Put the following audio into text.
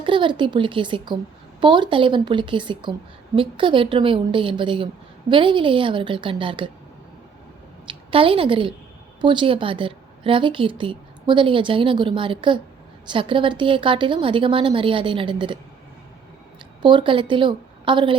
சக்கரவர்த்தி புலிகேசிக்கும் போர் தலைவன் புலிகேசிக்கும் மிக்க வேற்றுமை உண்டு என்பதையும் விரைவிலேயே அவர்கள் கண்டார்கள். தலைநகரில் பூஜ்யபாதர், ரவிகீர்த்தி முதலிய ஜைன குருமாருக்கு சக்கரவர்த்தியை காட்டிலும் அதிகமான மரியாதை நடந்தது. போர்க்களத்திலோ அவர்களை